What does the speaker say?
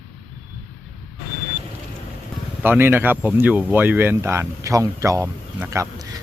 ตอนนี้นะครับผมอยู่บริเวณด่านช่องจอมนะครับ